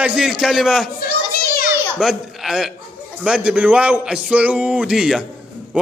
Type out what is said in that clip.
هذه الكلمة؟ مد بالواو، السعودية.